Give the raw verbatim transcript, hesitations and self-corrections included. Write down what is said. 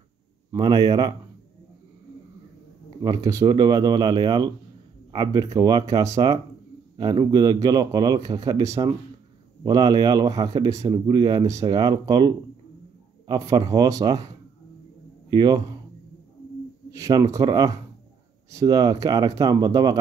mana yara. Marka soo dhowaada walaalayaal, cabirka waa kaasaa. Aan u gudagalo qolalka ka dhisan. Walaalayaal, waxaa ka dhisan gurigani sagaal qol, afar hoos ah iyo shan kor ah. Sidaa ka aragtaanba dabaqa.